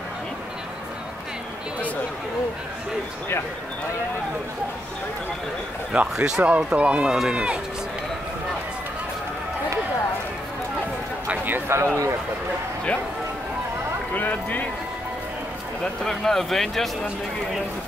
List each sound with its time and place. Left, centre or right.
5.9 s speech: centre
11.2 s a man's voice: right
11.7 s a man's voice: right
14.1 s speech: left
15.8 s speech: centre